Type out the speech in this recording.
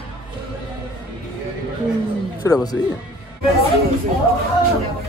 Yo la pasé bien.